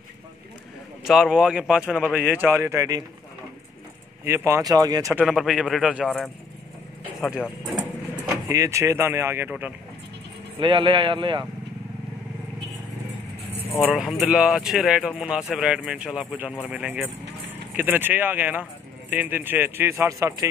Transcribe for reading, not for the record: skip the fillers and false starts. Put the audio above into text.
चार वो आ गए, पाँचवें नंबर पे ये चार, ये टैडी, ये पाँच आ गए। छठे नंबर पे ये ब्रीडर जा रहे हैं। 60 यार, ये छः दाने आ गए टोटल। ले आ, ले आ यार, ले आ। और अल्हम्दुलिल्लाह अच्छे रेट और मुनासिब रेट में इंशाल्लाह आपको जानवर मिलेंगे। कितने? छः आ गए ना? 3 3 6 6 60 60, ठीक।